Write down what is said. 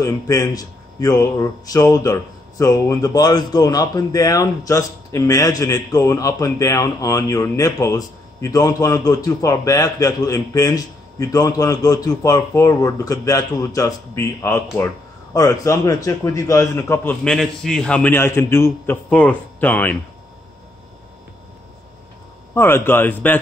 Impinge your shoulder. So when the bar is going up and down, just imagine it going up and down on your nipples. You don't want to go too far back, that will impinge. You don't want to go too far forward because that will just be awkward. Alright, so I'm going to check with you guys in a couple of minutes, see how many I can do the first time. Alright guys, back.